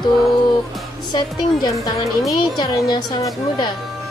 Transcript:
Untuk setting jam tangan ini caranya sangat mudah.